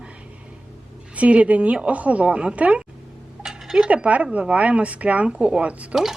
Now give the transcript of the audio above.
Цій рідині охолонути. І тепер вливаємо склянку оцту.